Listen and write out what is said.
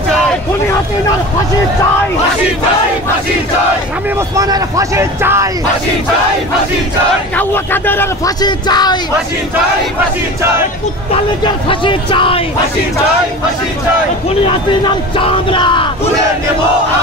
খুনি হাসিনার ফাঁসি চাই, ফাঁসি চাই, ফাঁসি চাই। শামীম ওসমানের ফাঁসি চাই, ফাঁসি চাই, ফাঁসি চাই। কাউয়া কাদেরের ফাঁসি চাই, ফাঁসি চাই, ফাঁসি চাই। কুত্তা লীগের ফাঁসি চাই, ফাঁসি চাই, ফাঁসি চাই। খুনি হাসিনার চামড়া তুলে নেব।